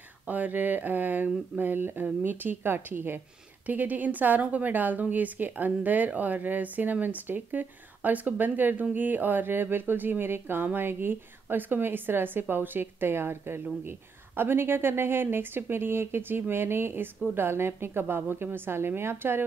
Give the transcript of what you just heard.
और मीठी काठी है। ठीक है जी, इन सारों को मैं डाल दूँगी इसके अंदर और सिनेमन स्टिक, और इसको बंद कर दूँगी और बिल्कुल जी मेरे काम आएगी। और इसको मैं इस तरह से पाउच एक तैयार कर लूँगी। अब मैंने क्या करना है, नेक्स्ट स्टेप मेरी है कि जी मैंने इसको डालना है अपने कबाबों के मसाले में। आप चाह रहे हो।